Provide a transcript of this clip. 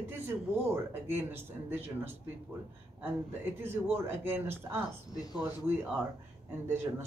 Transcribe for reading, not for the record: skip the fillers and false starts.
It is a war against indigenous people, and it is a war against us because we are indigenous.